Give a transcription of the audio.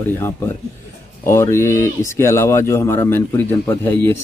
यहाँ पर, और ये इसके अलावा जो हमारा मैनपुरी जनपद है ये।